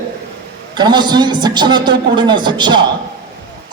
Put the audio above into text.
క్రమశిక్షణతో కూడిన శిక్ష.